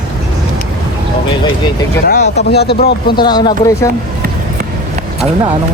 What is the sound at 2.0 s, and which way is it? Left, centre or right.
Speech, left.